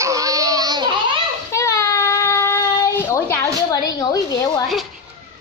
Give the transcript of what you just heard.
Bye bye. Ủa chào chưa mà đi ngủ với Diệu rồi.